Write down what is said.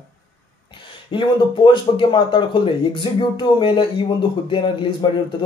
ಇಲ್ಲಿ ಒಂದು ಪೋಸ್ಟ್ ಬಗ್ಗೆ ಮಾತಾಡಕ್ ಹೋದ್ರೆ ಎಕ್ಸಿಕ್ಯೂಟಿವ್ ಮೇಲೆ ಈ ಒಂದು ಹುದ್ದೆಯನ್ನು ರಿಲೀಸ್ ಮಾಡಿರುತ್ತದೆ.